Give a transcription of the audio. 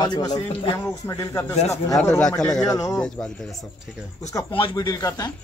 वाली मशीन भी हम लोग उसमें डील करते हैं, उसका फ्लेवर हो, मटेरियल हो, बेच बाच देगा सब, ठीक है। उसका पहुंच भी डील करते हैं।